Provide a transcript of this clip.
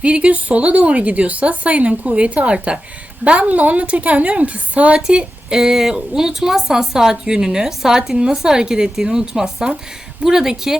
Virgül sola doğru gidiyorsa sayının kuvveti artar. Ben bunu anlatırken diyorum ki saati unutmazsan, saat yönünü, saatin nasıl hareket ettiğini unutmazsan buradaki